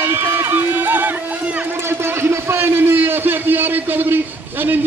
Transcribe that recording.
Kijk hier uit België nog fijn in die 14 jaar in categorie. En in